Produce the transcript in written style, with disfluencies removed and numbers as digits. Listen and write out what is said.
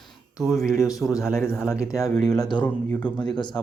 तो व्हिडिओ सुरू झाला रे झाला की त्या व्हिडिओला धरून यूट्यूबमध्ये कसं.